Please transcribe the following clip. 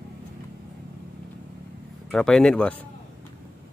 Berapa unit, Bos?